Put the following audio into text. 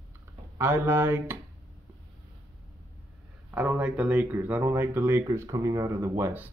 I don't like the Lakers. I don't like the Lakers coming out of the West.